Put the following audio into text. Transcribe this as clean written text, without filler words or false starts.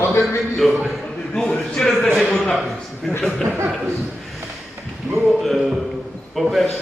Один міністр. Добре. Ну, через 10 років напився. Ну, по-перше,